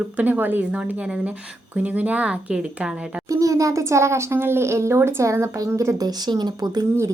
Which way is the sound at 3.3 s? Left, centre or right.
Right.